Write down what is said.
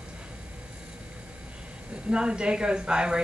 Not a day goes by where